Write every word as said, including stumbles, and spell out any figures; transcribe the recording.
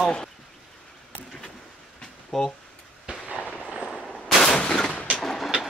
Pull.